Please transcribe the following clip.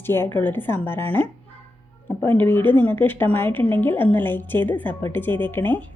ആയിട്ടുള്ളൊരു സാമ്പാറാണ്. അപ്പോൾ എന്റെ വീഡിയോ നിങ്ങൾക്ക് ഇഷ്ടമായിട്ടുണ്ടെങ്കിൽ ഒന്ന് ലൈക്ക് ചെയ്ത് സപ്പോർട്ട് ചെയ്തേക്കണേ.